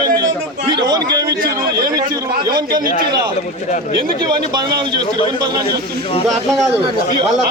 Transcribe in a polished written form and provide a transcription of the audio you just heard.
మీరు ఎవరికి ఏమి ఇచ్చిర్రు, ఏమి ఇచ్చిర్రు, ఎవరికైనా ఇచ్చిర్రా? ఎందుకు ఇవన్నీ బదనాలు చేస్తారు? ఎవరిని బదనాలు చేస్తారు? అట్లా కాదు.